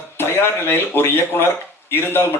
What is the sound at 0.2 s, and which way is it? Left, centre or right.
Speech, left.